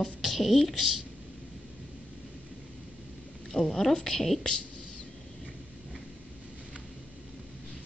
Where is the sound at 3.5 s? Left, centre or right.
Centre.